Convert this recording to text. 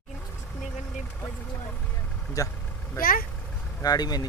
कितने गंदे बदबू आ रही। जा। क्या? गाड़ी में नहीं।